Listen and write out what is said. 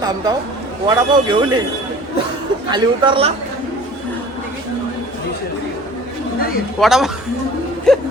थांबतो, वडापाव घेऊन ये. खाली उतरला वडापाव.